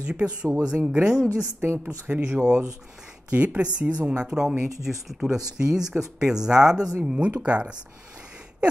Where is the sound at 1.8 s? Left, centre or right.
Right.